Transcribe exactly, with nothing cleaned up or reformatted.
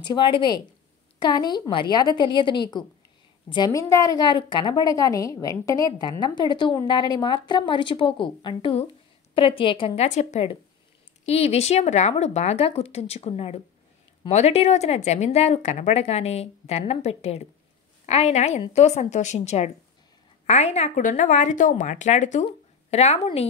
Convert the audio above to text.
మంచివాడివే, కానీ మర్యాద తెలియదు నీకు. జమీందారు గారు కనబడగానే వెంటనే దన్నం పెడుతూ ఉండాలని మాత్రం మరిచిపోకు అంటూ ప్రత్యేకంగా చెప్పాడు. ఈ విషయం రాముడు బాగా గుర్తుంచుకున్నాడు. మొదటి రోజున జమీందారు కనబడగానే దన్నం పెట్టాడు. ఆయన ఎంతో సంతోషించాడు. ఆయన అక్కడున్న వారితో మాట్లాడుతూ రాముణ్ణి